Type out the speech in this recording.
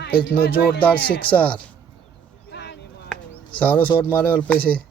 અલ્પેશનો જોરદાર સિક્સર. સારો શોટ માર્યો અલ્પેશે.